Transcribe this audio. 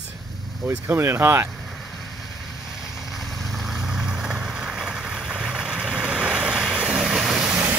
Always coming in hot.